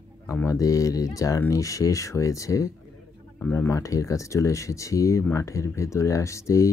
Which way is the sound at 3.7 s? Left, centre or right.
Left.